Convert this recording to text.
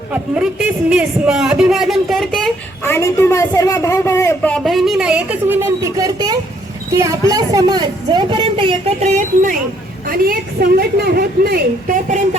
मूर्तीस मी अभिवादन करते आणि तुम्हा सर्व भाऊ बहिणींना एकच विनंती करते की आपला समाज जोपर्यंत एकत्र येत नाही आणि एक संघटना होत नाही, तोपर्यंत.